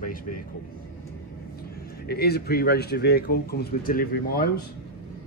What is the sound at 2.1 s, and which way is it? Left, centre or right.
Speech, left.